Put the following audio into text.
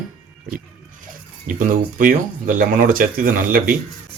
இப்போ இந்த உப்பையும் இந்த லெமனோட சேர்த்து இதை நல்லா அப்படி.